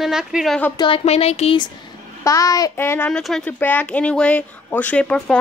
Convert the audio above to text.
The next video, I hope you like my Nikes. Bye, and I'm not trying to brag anyway or shape or form.